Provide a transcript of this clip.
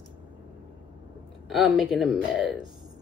I'm making a mess.